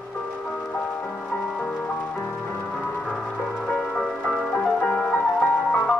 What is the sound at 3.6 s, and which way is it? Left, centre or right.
Music, centre.